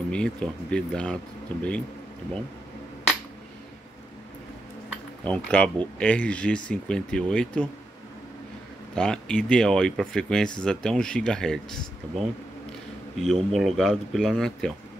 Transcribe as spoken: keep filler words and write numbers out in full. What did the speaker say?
Ó, vedado também, tá bom? É um cabo R G cinquenta e oito, tá? Ideal aí para frequências até um gigahertz, tá bom? E homologado pela Anatel.